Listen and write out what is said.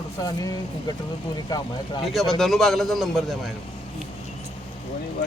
आणि गटरचं दोन्ही काम आहे. ठीक आहे, पण धनु बागलाचा नंबर द्या माझ्याकडे.